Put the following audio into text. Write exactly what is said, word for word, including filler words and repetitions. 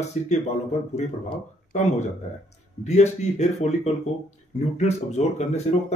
सिर के बालों पर बुरे प्रभाव कम हो जाता है। D H T hair follicle को न्यूट्रिएंट्स अब्जॉर्ब करने से रोकता।